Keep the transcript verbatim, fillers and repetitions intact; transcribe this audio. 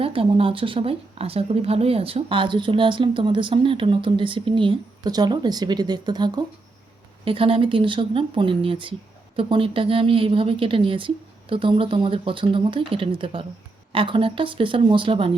কেমন আছো সবাই? আশা করি ভালোই আছো। আজও চলে আসলাম তোমাদের সামনে একটা নতুন রেসিপি নিয়ে। তো চলো রেসিপিটি দেখতে থাকো। এখানে আমি তিনশো গ্রাম পনির নিয়েছি। তো পনিরটাকে আমি এইভাবে কেটে নিয়েছি। তো তোমরা তোমাদের পছন্দ মতোই কেটে নিতে পারো। এখন একটা স্পেশাল মশলা বানিয়ে।